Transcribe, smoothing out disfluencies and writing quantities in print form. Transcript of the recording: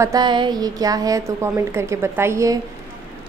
पता है ये क्या है तो कमेंट करके बताइए।